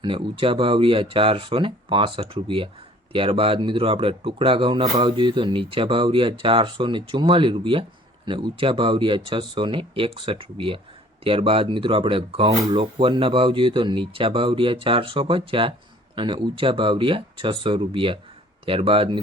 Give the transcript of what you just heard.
અને ઊંચા ભાવ રહ્યા 465 રૂપિયા. ત્યારબાદ મિત્રો, આપણે ટુકડા ઘઉંના ભાવ જોઈએ તો નીચા ભાવ રહ્યા 444 રૂપિયા અને ઊંચા ભાવ રહ્યા 661 રૂપિયા. ત્યારબાદ મિત્રો, આપણે ઘઉં લોકવનના ભાવ જોઈએ તો નીચા ભાવ રહ્યા 450 અને ઊંચા ભાવ રહ્યા 600 રૂપિયા. ત્યારબાદ.